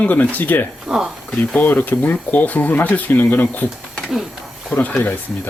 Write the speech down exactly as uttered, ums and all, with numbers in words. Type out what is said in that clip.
거는 찌개, 어. 그리고 이렇게 묽고 훌훌 마실 수 있는 거는 국. 응. 그런 차이가 있습니다.